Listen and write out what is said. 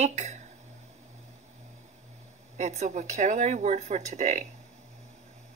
It's a vocabulary word for today.